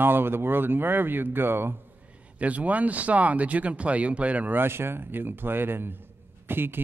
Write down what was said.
All over the world, and wherever you go, there's one song that you can play. You can play it in Russia, you can play it in Peking.